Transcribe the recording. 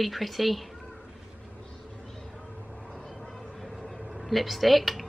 Pretty lipstick.